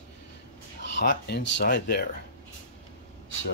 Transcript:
Hot inside there. So.